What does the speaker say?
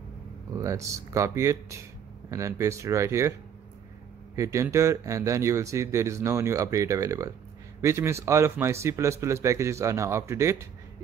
Let's copy it and then paste it right here. Hit enter, and then you will see there is no new update available, which means all of my C++ packages are now up to date.